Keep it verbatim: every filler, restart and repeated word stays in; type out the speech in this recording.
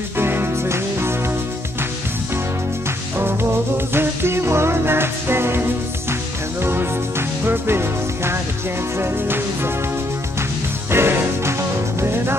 Dances of all those empty one night stands and those purpose kind of chances. And then I